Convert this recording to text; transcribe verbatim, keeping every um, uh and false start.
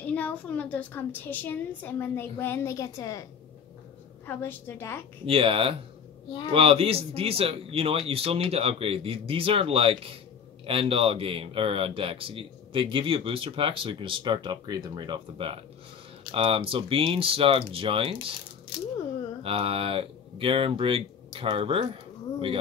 You know, from those competitions, and when they win, they get to publish their deck. Yeah. Yeah. Well, these these are, you know what, you still need to upgrade. These, these aren't like end-all game or uh, decks. They give you a booster pack so you can start to upgrade them right off the bat. Um, so Beanstalk Giant. Ooh. Uh, Garenbrig Carver. Ooh. We got.